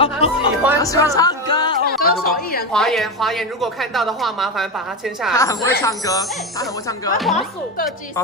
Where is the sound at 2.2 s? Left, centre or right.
Left.